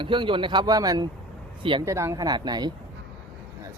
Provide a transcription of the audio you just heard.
เครื่องยนต์นะครับว่ามันเสียงจะดังขนาดไหน